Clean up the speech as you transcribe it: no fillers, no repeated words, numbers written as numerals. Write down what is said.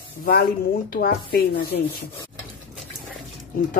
Vale muito a pena, gente. Então,